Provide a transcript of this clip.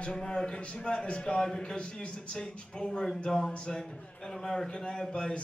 To America, and she met this guy because she used to teach ballroom dancing in American air base.